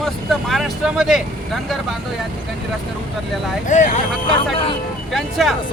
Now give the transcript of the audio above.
समस्त महाराष्ट्रामध्ये धनगर बांधव या ठिकाणी रस्त्यावर उतरलेला आहे. त्यांच्या हक्कासाठी, त्यांच्या.